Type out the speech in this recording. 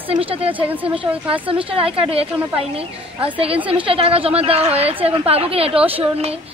Semester থেকে second semester, first semester I card এখনো পাইনি, আর সেকেন্ড সেমিস্টার টাকা জমা দেওয়া হয়েছে, এখন পাবো কিনা এটাও শিওর নেই।